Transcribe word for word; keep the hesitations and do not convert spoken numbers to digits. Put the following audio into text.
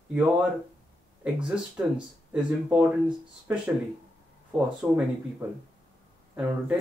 Your existence is important, especially for so many people. And I want to tell